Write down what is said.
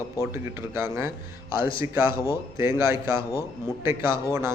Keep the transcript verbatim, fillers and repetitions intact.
போட்டுக்கிட்டு இருக்காங்க. அரிசிக்காகவோ தேங்காய்க்காகவோ முட்டைக்காகவோ நாங்கள்.